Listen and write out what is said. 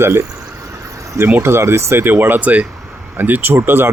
झाले. जे मोठं झाड दिसतंय ते वडाचं आहे आणि जे छोटं झाड.